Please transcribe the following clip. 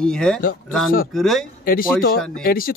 He rang kwrwi, ADC to, poisa nei. ADC.